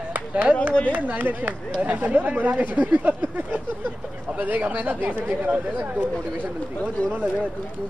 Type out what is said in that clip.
शायद वो देख 9 एक्शन 9 एक्शन ना बड़े। अबे देख हमें ना देर से केक कराते हैं तो मोटिवेशन मिलती है। वो दोनों लगे हुए, तू।